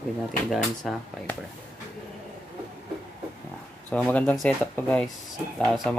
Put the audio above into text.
Pwede natin idaan sa fiber. So magandang setup to guys. Lalo sa